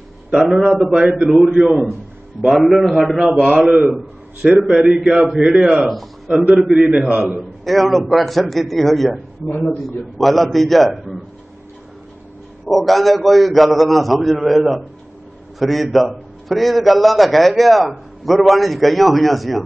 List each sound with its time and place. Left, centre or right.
0.3 s a man's voice: centre
6.9 s a man's voice: centre
12.6 s a man's voice: centre